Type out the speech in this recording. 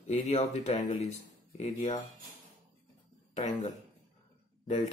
Area of the triangle is area triangle delta.